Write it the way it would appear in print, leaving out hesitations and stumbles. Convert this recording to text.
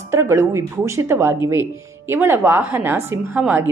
ವಸ್ತ್ರಗಳು ವಿಭೂಷಿತವಾಗಿವೆ. ಇವಳ ವಾಹನ ಸಿಂಹವಾಗಿದೆ.